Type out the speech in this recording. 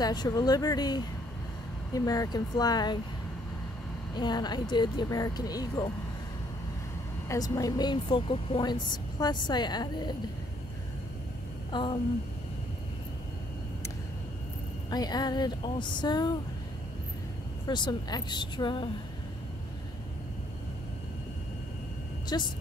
Statue of Liberty, the American flag, and I did the American Eagle as my main focal points. Plus I added also for some extra, just